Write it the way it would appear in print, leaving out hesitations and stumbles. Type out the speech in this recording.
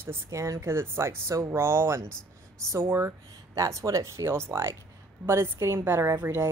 The skin, because it's like so raw and sore. That's what it feels like. But it's getting better every day.